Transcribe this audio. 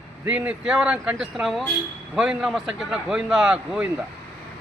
దీన్ని తీవ్రంగా ఖండిస్తున్నాము. గోవిందనామ సంకీర్తన గోవిందా గోవింద.